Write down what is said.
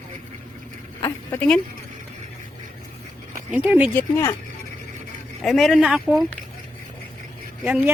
Ah, patingin. Intermediate nga. Ay, meron na ako. Yan.